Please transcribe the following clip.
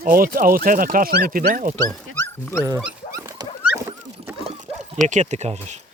А оце на кашу не піде? Ото. Яке ти кажеш?